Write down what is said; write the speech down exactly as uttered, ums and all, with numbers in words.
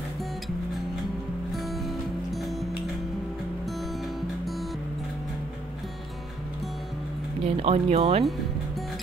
Then onion.